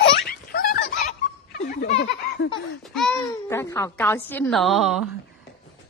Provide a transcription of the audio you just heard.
哎呦，他好高兴哦！